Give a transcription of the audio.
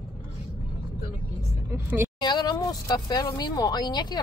Ya agarramos café, lo mismo. Iñaki.